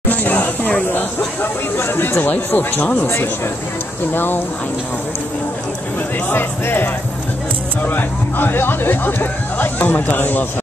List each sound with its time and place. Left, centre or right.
0.1 s a sound: left
1.8 s speech: left
4.1 s speech: left
6.3 s speech: left